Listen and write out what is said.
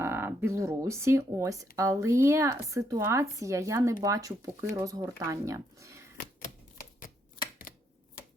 Білорусі. Ось, але ситуація, я не бачу поки розгортання.